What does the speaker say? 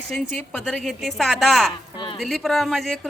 फॅशनची पदर घेते साधा. दिलीपराव माझे.